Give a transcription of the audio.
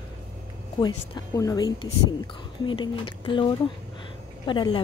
Cuesta 1.25. Miren el cloro para lavar.